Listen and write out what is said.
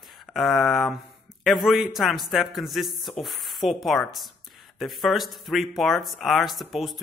Every time step consists of four parts. The first three parts are supposed to